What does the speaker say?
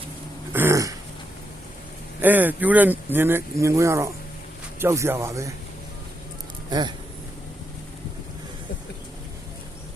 အဲပြိုတဲ့မြင်ကွင်းကတော့ကြောက်စရာပါပဲ။အဲ။